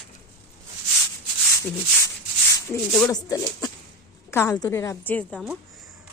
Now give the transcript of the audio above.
దీంట్లో కూడా వస్తలేదు, కాలుతోనే రబ్ చేద్దాము.